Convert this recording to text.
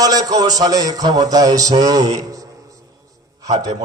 বলে কৌশলে ক্ষমতা এসে হাটে।